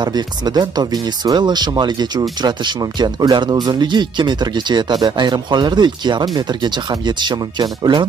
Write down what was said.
G'arbiy qismidan to Venesuela shimoligacha uchratish mumkin. Ularning uzunligi 2 metrgacha yetadi. Ayrim hollarda 2,5 metrgacha ham yetishi mumkin. Ularning